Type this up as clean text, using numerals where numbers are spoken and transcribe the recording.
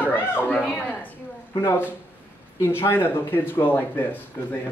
Who knows? In China, the kids go like this because they have.